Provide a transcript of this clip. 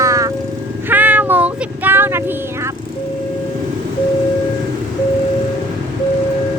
5 โมง 19 นาทีนะครับ